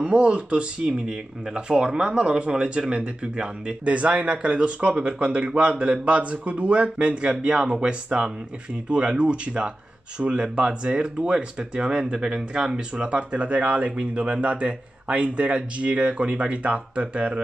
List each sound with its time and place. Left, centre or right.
0.0 s a man's voice: right